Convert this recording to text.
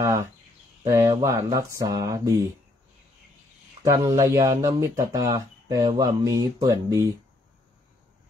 แปลว่ารักษาดี กัลยาณมิตตตา แปลว่ามีเปื้อนดี